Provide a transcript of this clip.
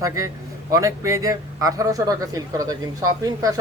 থাকে, অনেক পেজে 1800 টাকা সেল করা থাকে, কিন্তু শাফিন ফ্যাশন।